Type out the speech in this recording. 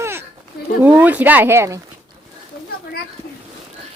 อู้ ขี้ด้ายแท้นี่